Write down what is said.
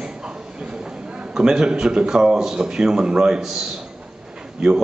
Committed to the cause of human rights, you